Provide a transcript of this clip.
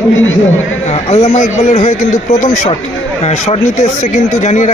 আল্লামা ইকবালের হয়ে কিন্তু প্রথম শট নিতে এসছে কিন্তু জানিয়ে।